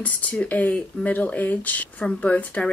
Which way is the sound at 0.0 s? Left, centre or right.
Left.